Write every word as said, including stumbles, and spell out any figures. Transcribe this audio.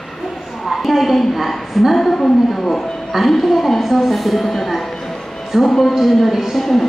携帯電話、スマートフォンなどを歩きながら操作することは、走行中の列車との。